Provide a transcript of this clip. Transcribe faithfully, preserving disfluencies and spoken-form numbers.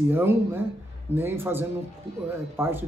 Né, nem fazendo é, parte.